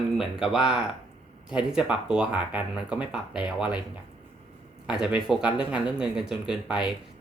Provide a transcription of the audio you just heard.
เหมือนกับว่าแทนที่จะปรับตัวหากันมันก็ไม่ปรับแล้วอะไรอย่างเงี้ย อาจจะไปโฟกัสเรื่องงานเรื่องเงินกันจนเกินไป